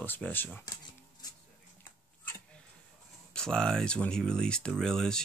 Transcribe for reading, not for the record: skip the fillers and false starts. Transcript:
Special. Plies when he released The Realest.